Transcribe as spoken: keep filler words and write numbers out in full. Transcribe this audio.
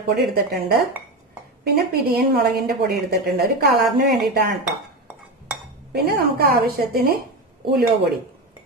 പൊടി എടുത്തിട്ടുണ്ട്. പിന്നെ പിരിയൻ മുളകിന്റെ പൊടി എടുത്തിട്ടുണ്ട്, ഒരു കളറിന് വേണ്ടിയിട്ടാണ് കേട്ടോ. പിന്നെ നമുക്ക് ആവശ്യത്തിന് ഉലുവ പൊടി.